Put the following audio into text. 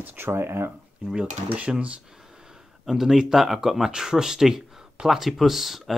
To try it out in real conditions. Underneath that, I've got my trusty Platipus